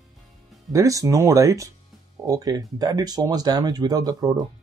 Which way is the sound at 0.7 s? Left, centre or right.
Centre.